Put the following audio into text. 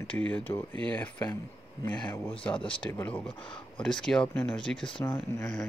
Material जो AFM में है वो ज़्यादा स्टेबल होगा। और इसकी आपने एनर्जी किस तरह